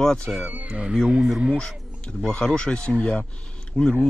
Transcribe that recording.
У нее умер муж, это была хорошая семья, умер.